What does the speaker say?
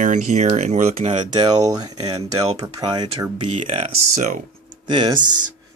Aaron here, and we're looking at a Dell and Dell Proprietor BS. So this